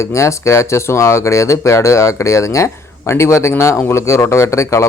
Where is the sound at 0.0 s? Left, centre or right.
Left.